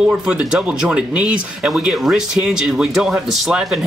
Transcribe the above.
Forward for the double jointed knees, and we get wrist hinge, and we don't have the slap and